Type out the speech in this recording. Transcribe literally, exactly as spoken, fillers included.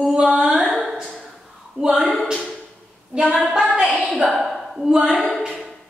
Want, want. Jangan lupa T-nya juga want.